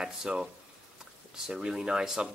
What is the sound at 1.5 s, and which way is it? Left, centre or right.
Speech, centre.